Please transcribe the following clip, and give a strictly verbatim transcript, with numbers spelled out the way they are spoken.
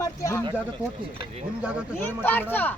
ನಿಮ್ ಜಾಗ ತೋರ್ಸಿ, ನಿಮ್ ಜಾಗ ಅಂತ ಸರ್ವೆ ಮಾಡ್ತೀನಿ ಮೇಡಮ್.